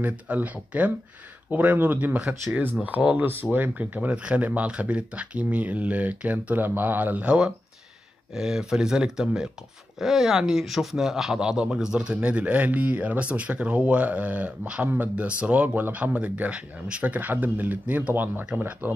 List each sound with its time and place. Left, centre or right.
0.0 s speech: right